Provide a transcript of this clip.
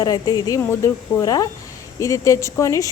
అయితే ఇది ముదురు కూర. ఇది తెచ్చుకొని.